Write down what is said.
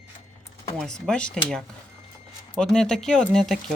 Ось, бачите як? Одне таке, одне таке.